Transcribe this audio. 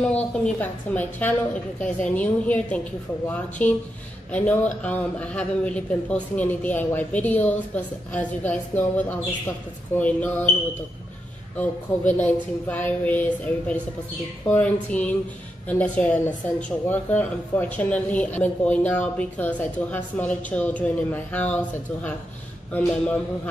I want to welcome you back to my channel. If you guys are new here, thank you for watching. I know I haven't really been posting any DIY videos, but as you guys know, with all the stuff that's going on with the COVID-19 virus, everybody's supposed to be quarantined unless you're an essential worker. Unfortunately, I've been going out because I do have smaller children in my house. I do have my mom who